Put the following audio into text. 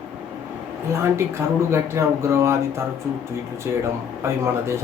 ఇలాంటి కరుడు గట్టిన ఉగ్రవాది తరచూ ట్వీట్లు చేయడం, అవి మన దేశ.